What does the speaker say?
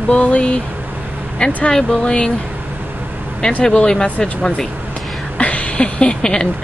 Anti-bully message onesie. And